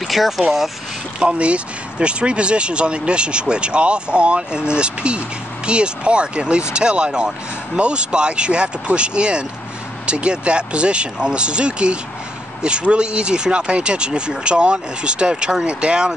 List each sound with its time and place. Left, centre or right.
0.1 s speech: centre
1.2 s speech: right